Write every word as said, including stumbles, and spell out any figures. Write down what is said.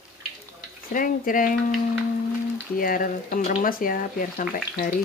Jreng-jreng, biar kemremes ya, biar sampai garing.